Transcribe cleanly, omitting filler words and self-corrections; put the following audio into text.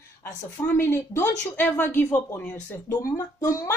as a family. Don't you ever give up on yourself. No.